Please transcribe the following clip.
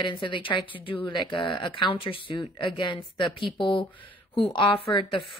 And so they tried to do like a countersuit against the people who offered the